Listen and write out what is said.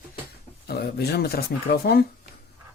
Dobra, bierzemy teraz mikrofon.